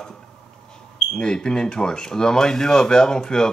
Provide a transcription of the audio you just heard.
Nee, ich bin enttäuscht. Also da mache ich lieber Werbung für